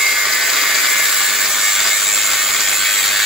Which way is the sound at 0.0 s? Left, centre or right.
Centre.